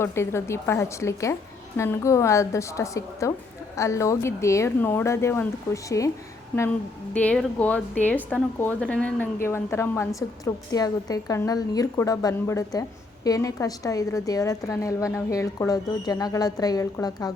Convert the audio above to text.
ಕೊಟ್ಟಿದ್ರು ದೀಪ ಹಚ್ಚಲಿಕ್ಕೆ. ನನಗೂ ಅದೃಷ್ಟ ಸಿಕ್ತು. ಅಲ್ಲಿ ಹೋಗಿ ದೇವ್ರು ನೋಡೋದೇ ಒಂದು ಖುಷಿ. ನನ್ಗೆ ದೇವಸ್ಥಾನಕ್ಕೆ ಹೋದ್ರೇ ನನಗೆ ಒಂಥರ ಮನ್ಸಿಗೆ ತೃಪ್ತಿ ಆಗುತ್ತೆ, ಕಣ್ಣಲ್ಲಿ ನೀರು ಕೂಡ ಬಂದ್ಬಿಡುತ್ತೆ. ಏನೇ ಕಷ್ಟ ಇದ್ದರೂ ದೇವ್ರ ಹತ್ರನೇ ಅಲ್ವಾ ನಾವು ಹೇಳ್ಕೊಳ್ಳೋದು, ಜನಗಳ ಹತ್ರ ಹೇಳ್ಕೊಳಕ್ಕಾಗ.